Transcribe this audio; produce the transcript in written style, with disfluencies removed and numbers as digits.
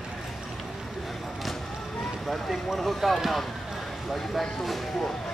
Try to take one hook out, Melvin. Slide your back towards the floor.